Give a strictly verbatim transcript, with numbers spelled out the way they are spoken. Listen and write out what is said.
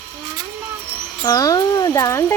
ആ, ദാണ്ടെ.